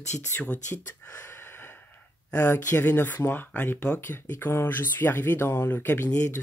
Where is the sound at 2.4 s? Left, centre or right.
Left.